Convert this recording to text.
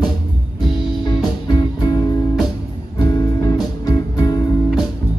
(no speech)